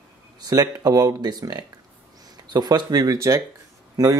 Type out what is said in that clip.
Select about this Mac. So first we will check. Now